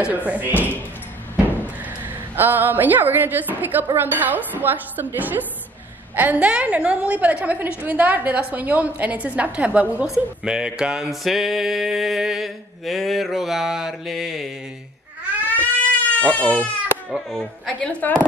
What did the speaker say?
Sí. And yeah, we're gonna just pick up around the house, wash some dishes. And then normally by the time I finish doing that, le da sueño and it's his nap time, but we will see. Me cansé de rogarle. Uh-oh. Uh-oh. ¿A quién lo estaba?